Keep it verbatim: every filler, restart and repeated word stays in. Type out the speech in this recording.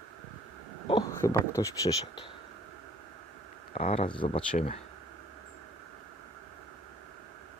O, chyba ktoś przyszedł. Zaraz zobaczymy.